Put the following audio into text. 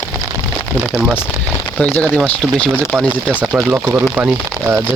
দেখেন মাছ, তো এই জায়গা দিয়ে মাছ একটু বেশি বাজে পানি যেতে আছে, আপনারা লক্ষ্য করবেন পানি।